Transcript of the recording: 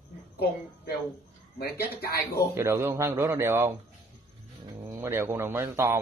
Con đều mẹ két cái chai cô. Cho được không thấy con rứa nó đều không? Nó đều con nào mới to.